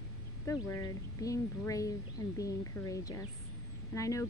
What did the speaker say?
The word, being brave and being courageous. And I know